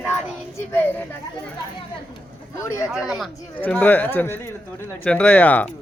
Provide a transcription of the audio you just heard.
அது இஞ்சி போயிரும் டக்குன்னு. மூடி வச்சாலே இஞ்சி போயிரும். சென்றையா.